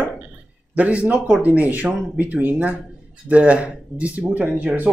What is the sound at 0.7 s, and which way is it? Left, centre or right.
Speech, centre.